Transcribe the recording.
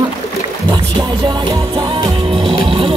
間違いじゃなかった。